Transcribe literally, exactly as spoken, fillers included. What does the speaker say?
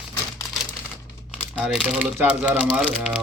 আর এটা হলো চার্জার আমার।